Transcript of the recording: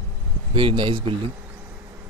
Very nice building.